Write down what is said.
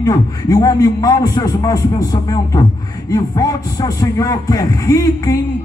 E o homem mau os seus maus pensamentos, e volte-se ao Senhor, que é rico em